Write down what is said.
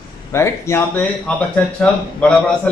Right. यहाँ पे आप अच्छा अच्छा बड़ा बड़ा सा।